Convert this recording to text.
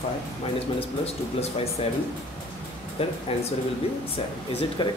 5 minus minus plus 2 plus 5 7. तर answer will be 7. Is it correct?